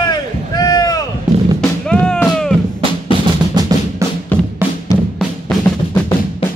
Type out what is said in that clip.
Los!